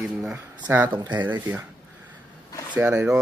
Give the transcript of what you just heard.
Nhìn xa tổng thể đây thì xe này nó.